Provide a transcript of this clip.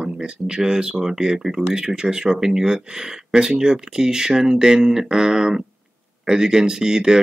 Messenger. So what you have to do is to just open your Messenger application. Then as you can see, there